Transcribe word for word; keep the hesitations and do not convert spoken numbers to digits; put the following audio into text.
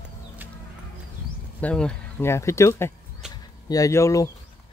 Đây mọi người, nhà phía trước đây. Giờ vô luôn.